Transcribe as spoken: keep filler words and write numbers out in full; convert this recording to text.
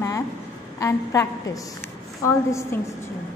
Map and practice. All these things, children.